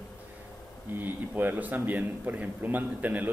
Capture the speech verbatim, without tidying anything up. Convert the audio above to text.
Y, y poderlos también, por ejemplo, mantenerlos.